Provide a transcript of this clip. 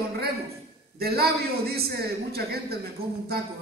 Honremos. De labio, dice mucha gente, me como un taco.